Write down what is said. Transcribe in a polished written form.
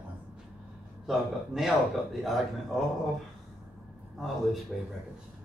So now I've got the argument of, I'll leave square brackets.